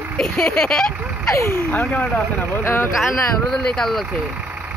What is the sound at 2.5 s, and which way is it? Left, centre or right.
Speech, left.